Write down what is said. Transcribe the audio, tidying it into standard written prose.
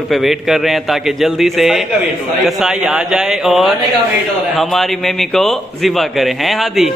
पे वेट कर रहे हैं ताकि जल्दी से कसाई आ जाए और हमारी मेमी को ज़िबा करे। हैं हादी?